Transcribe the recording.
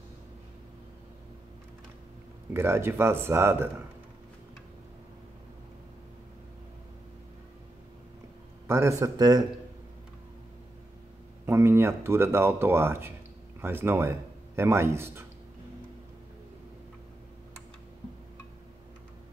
Grade vazada. Parece até uma miniatura da AutoArt, mas não é. É Maisto.